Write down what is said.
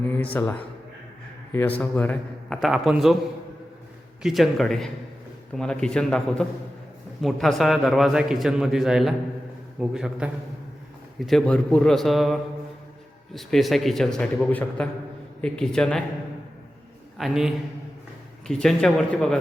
आणि चला, हे असं घर आहे. आता आपण जो किचनकडे, तुम्हाला किचन दाखवतो. मोठासा दरवाजा आहे किचनमध्ये जायला, बघू शकता. इथे भरपूर असं स्पेस आहे किचनसाठी, बघू शकता. हे किचन आहे आणि किचनच्या वरती बघा.